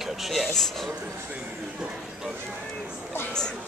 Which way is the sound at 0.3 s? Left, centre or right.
Centre.